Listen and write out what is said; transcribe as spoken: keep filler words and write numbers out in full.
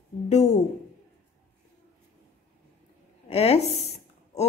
Do. S.